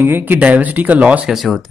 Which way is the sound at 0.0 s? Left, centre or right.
Right.